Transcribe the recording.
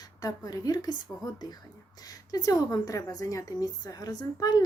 Та перевірки свого дихання. Для цього вам треба зайняти місце горизонтально.